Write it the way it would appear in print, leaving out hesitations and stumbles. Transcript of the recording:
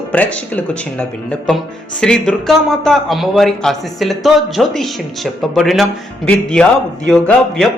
ప్రేక్షకులకు చిన్న విన్నపం. శ్రీ దుర్గామాత అమ్మవారి ఆశీస్సులతో జ్యోతిష్యం చెప్పబడిన విద్య, ఉద్యోగ,